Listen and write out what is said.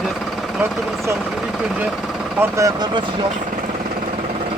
Traktörümüz çalışıyor. İlk önce park ayaklarını açacağız.